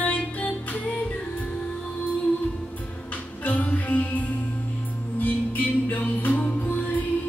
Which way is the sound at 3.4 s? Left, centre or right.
Left.